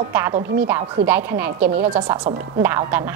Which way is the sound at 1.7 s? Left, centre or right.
Centre.